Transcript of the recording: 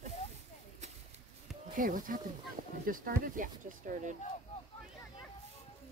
Okay, what's happening? I just started? Yeah, just started.